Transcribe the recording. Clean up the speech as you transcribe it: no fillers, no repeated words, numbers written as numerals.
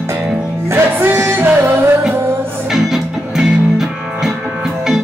Exodus.